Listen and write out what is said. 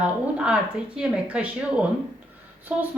Un artı 2 yemek kaşığı un. Sos.